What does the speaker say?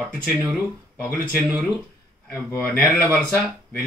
పట్టు చెన్నూరు, పగులు చెన్నూరు, నేరల వలస,